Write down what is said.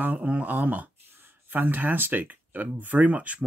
armor. Fantastic. Very much more.